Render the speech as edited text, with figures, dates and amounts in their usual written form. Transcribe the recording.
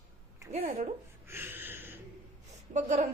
घे ना रडू. बघ गरम.